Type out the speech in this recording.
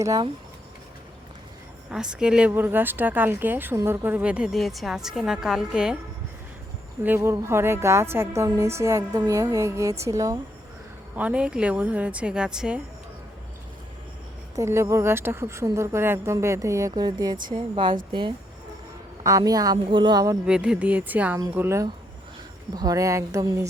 দিলাম। আজকে লেবুর গাছটা কালকে সুন্দর করে বেঁধে দিয়েছে, আজকে না কালকে। লেবুর ভরে গাছ একদম নিচে একদম ইয়ে হয়ে গিয়েছিল, অনেক লেবু ধরেছে গাছে। তো লেবুর গাছটা খুব সুন্দর করে একদম বেঁধে ইয়ে করে দিয়েছে বাঁশ দিয়ে। আমি আমগুলো আবার বেঁধে দিয়েছি, আমগুলো ভরে একদম নিচে।